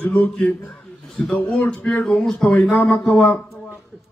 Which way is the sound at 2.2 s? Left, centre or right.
Centre.